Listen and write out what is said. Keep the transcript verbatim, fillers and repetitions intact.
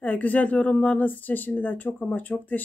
Güzel yorumlarınız için şimdiden çok ama çok teşekkür